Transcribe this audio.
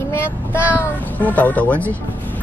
Metal. Kamu tahu-tahuan sih?